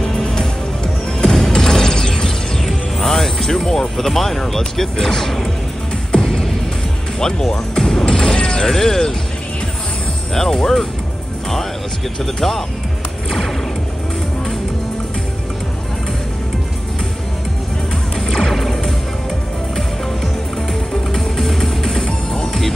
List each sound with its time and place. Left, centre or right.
0.0 s music: centre
7.2 s speech: centre
8.0 s music: centre
8.6 s speech: centre
10.3 s speech: centre
12.4 s speech: centre
18.2 s music: centre
20.9 s music: centre